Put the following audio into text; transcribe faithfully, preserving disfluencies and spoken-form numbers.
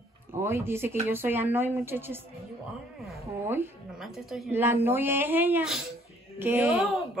Hoy dice que yo soy annoy, muchachas. You are. Hoy. Nomás te estoy diciendo. La annoy es ella. Que You.